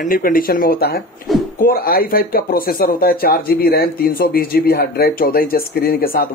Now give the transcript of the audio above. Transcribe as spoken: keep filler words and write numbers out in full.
New condition में होता है। कोर आई फाइव का प्रोसेसर होता है, चार जीबी रैम, तीन सौ बीस GB hard drive, चौदह इंच स्क्रीन के साथ।